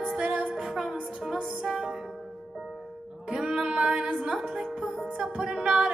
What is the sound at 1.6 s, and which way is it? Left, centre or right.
Music, centre.